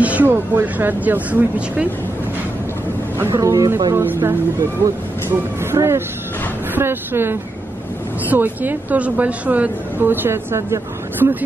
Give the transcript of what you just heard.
Еще больше отдел с выпечкой. Огромный просто. Вот фреши соки. Тоже большой получается отдел. Смотри.